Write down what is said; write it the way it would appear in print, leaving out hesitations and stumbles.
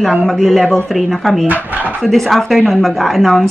Lang, magle-level 3 na kami. So this afternoon, mag-a-announce.